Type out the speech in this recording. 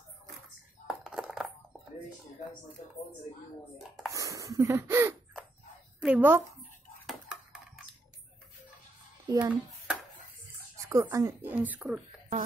Reebok. Yan. Unscrew.